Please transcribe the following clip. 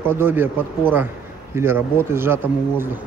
Подобие подпора или работы сжатому воздуху.